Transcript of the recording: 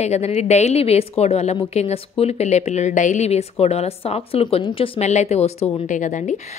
కదండి. డైలీ వేసుకోవడం వల్ల, ముఖ్యంగా స్కూల్కి వెళ్ళే పిల్లలు డైలీ వేసుకోవడం వల్ల సాక్స్లు కొంచెం స్మెల్ అయితే వస్తూ ఉంటాయి కదండి.